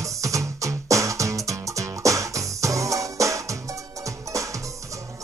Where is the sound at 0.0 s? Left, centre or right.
Right.